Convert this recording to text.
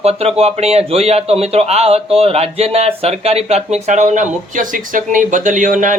પત્રકો આપણે અહીંયા જોયા. તો મિત્રો, આ હતો રાજ્યના સરકારી પ્રાથમિક શાળાઓના મુખ્ય શિક્ષકની બદલીઓના.